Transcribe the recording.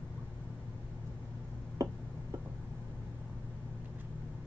(no speech)